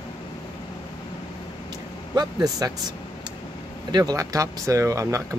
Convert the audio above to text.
Well, this sucks. I do have a laptop, so I'm not